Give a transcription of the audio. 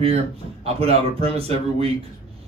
Here, I put out a premise every week.